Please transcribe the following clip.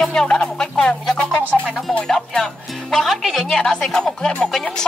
Giống nhau đó là một cái cồn do có con sông này nó bồi đắp. Qua hết cái dãy nhà đó sẽ có một cái nhánh sông.